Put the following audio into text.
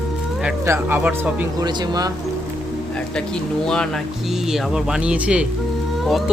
একটা আবার শপিং করেছে মা, একটা কি নোয়া না কি আবার বানিয়েছে, কত।